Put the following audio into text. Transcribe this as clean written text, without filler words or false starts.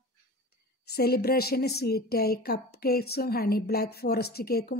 സെലിബ്രേഷന് സ്വീറ്റായി cup കേക്ക്സും honey black forest കേക്കും.